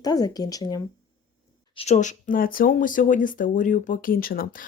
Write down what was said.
Та закінченням. Що ж, на цьому сьогодні з теорією покінчено.